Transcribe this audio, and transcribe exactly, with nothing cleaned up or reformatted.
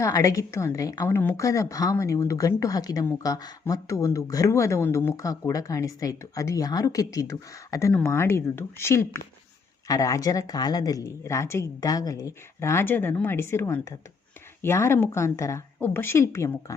ಅಡಗಿತ್ತು ಅಂದರೆ ಅವನ ಮುಖದ ಭಾವನೆ, ಒಂದು ಗಂಟು ಹಾಕಿದ ಮುಖ ಮತ್ತು ಒಂದು ಗರ್ವದ ಒಂದು ಮುಖ ಕೂಡ ಕಾಣಿಸ್ತಾ ಇತ್ತು. ಅದು ಯಾರು ಕೆತ್ತಿದ್ದು? ಅದನ್ನು ಮಾಡಿದುದು ಶಿಲ್ಪಿ. ಆ ರಾಜರ ಕಾಲದಲ್ಲಿ ರಾಜ ಇದ್ದಾಗಲೇ ರಾಜ ಅದನ್ನು ಮಾಡಿಸಿರುವಂಥದ್ದು. ಯಾರ ಮುಖಾಂತರ? ಒಬ್ಬ ಶಿಲ್ಪಿಯ ಮುಖಾಂತರ.